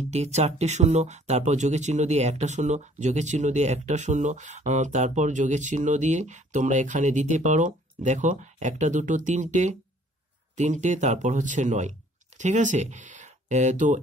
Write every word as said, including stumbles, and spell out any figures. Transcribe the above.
চারটে শূন্য, তারপর যোগের চিহ্ন দিয়ে একটা শূন্য, যোগের চিহ্ন দিয়ে একটা শূন্য, তারপর যোগের চিহ্ন দিয়ে তোমরা এখানে দিতে পারো, দেখো একটা দুটো তিনটে, তিনটে, তারপর হচ্ছে নয়, ঠিক আছে। তো।